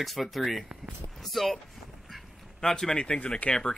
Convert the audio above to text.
6'3". So, not too many things in a camper.